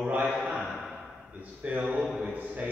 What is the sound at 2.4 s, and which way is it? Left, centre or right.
Speech, right.